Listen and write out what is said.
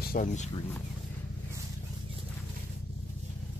Sunscreen.